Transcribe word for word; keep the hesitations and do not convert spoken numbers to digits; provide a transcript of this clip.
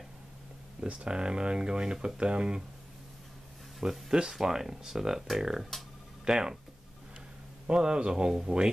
This time I'm going to put them with this line so that they're down. Well, that was a whole waste.